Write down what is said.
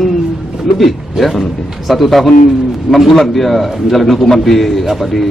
Lebih ya, 1 tahun 6 bulan dia menjalani hukuman di.